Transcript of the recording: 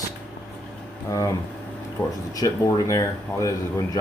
Of course, there's a chipboard in there. All that is is one